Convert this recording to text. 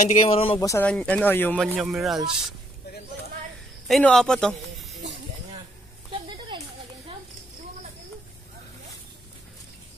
Hindi kayo marunong magbasa ng ano, human numerals. Ay no, apat oh. Sab, dito kayo. Lagyan, Sab.